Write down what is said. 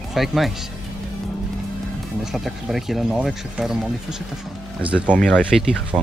Fake muis. En dis wat ek gebruik hele naweek sover om al die visse te vang. Is dit waarmee daai vettie gevang?